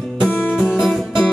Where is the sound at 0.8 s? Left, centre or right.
Centre.